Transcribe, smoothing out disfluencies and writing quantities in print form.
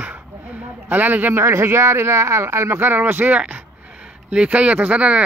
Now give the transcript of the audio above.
الآن يجمعوا الحجار إلى المكان الوسيع لكي يتسنى.